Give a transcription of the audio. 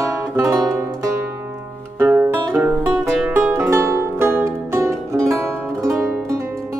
(no speech)